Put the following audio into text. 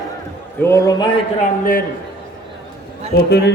ওলামায়ে কেরামদের প্রতিনিধি।